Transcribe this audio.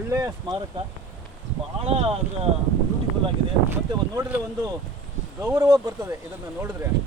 ಒಳ್ಳೆಯ ಸ್ಮಾರಕ, ಭಾಳ ಅದರ ಬ್ಯೂಟಿಫುಲ್ ಆಗಿದೆ. ಮತ್ತು ಒಂದು ನೋಡಿದ್ರೆ ಒಂದು ಗೌರವ ಬರ್ತದೆ ಇದನ್ನು ನೋಡಿದ್ರೆ.